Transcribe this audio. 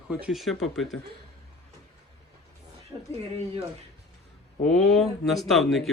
Хочу ще попити. Що ти гризеш? О, наставники.